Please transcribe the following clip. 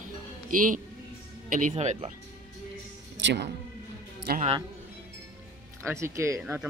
Y Elizabeth va. Simón. Ajá. Así que no.